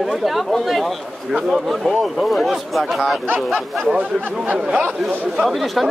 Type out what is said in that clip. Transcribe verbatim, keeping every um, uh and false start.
Großplakate so.